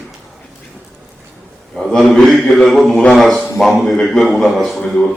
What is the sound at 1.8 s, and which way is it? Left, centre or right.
A man's voice, centre.